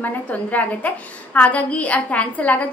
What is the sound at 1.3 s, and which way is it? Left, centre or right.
A woman's voice, centre.